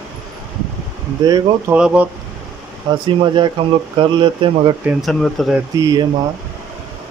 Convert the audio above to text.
देखो थोड़ा बहुत हंसी मजाक हम लोग कर लेते हैं, मगर टेंशन में तो रहती ही है माँ।